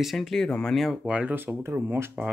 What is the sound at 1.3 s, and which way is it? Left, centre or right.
Speech, right.